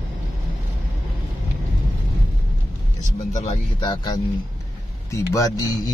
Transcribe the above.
Ya, sebentar lagi kita akan tiba di